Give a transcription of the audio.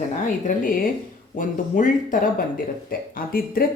ಇದರಲ್ಲಿ ಒಂದು ಮುಳ್ಳು ಥರ ಬಂದಿರುತ್ತೆ, ಅದಿದ್ದರೆ.